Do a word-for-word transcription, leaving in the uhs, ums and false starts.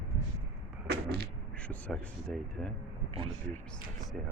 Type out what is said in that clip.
Pardon, şu saksıdaydı. Onu büyük bir saksıya.